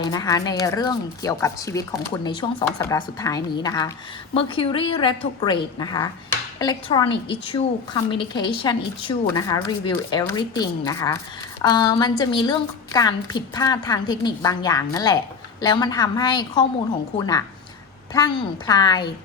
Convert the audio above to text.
นะคะ ในเรื่องเกี่ยวกับชีวิตของคุณในช่วง 2 สัปดาห์สุดท้ายนี้นะคะ Mercury retrograde นะคะ Electronic issue communication issue นะคะ review everything นะคะมันจะมีเรื่องการผิดพลาดทางเทคนิคบางอย่างนั่นแหละ แล้วมันทำให้ข้อมูลของคุณอะ พลั่งพลาย